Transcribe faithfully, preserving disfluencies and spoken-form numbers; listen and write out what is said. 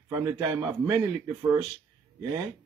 From the time of Menelik the First, yeah.